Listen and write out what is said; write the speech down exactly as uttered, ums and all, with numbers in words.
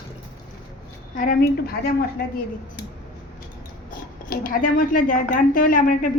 আর আমি একটু ভাজা মশলা দিয়ে দিচ্ছি। এই ভাজা মশলা জানতে হলে আমার একটা।